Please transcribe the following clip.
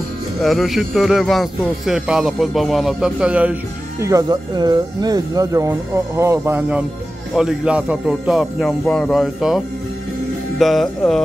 Erősítőről van szó, szép állapotban van a teteje is. Igaz, négy nagyon halványan alig látható talpnyom van rajta, de